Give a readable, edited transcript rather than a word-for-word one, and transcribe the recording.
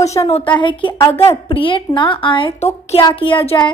Question होता है कि अगर पीरियड ना आए तो क्या किया जाए।